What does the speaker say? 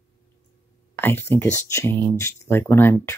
I think has changed. Like when I'm